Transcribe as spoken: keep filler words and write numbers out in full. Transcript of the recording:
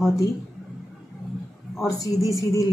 बहुत ही और सीधी सीधी।